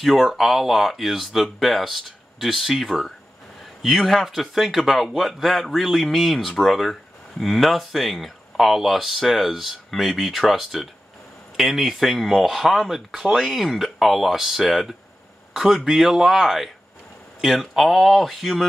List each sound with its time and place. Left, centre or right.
0.0 s a man's voice: centre